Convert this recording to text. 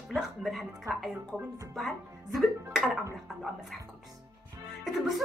ኣምላኽ መድሃኒትካ ኣይርከቡን ዝበሃል ዝብል ቃል ኣምላኽ ኣሎ ኣብ መፅሓፍ ቅዱስ። እቲ።